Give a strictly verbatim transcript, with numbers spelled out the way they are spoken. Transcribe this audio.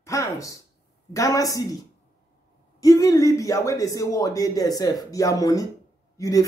Pounds, Ghana cedi, even Libya wey dey say war dey there sef, their money you dey.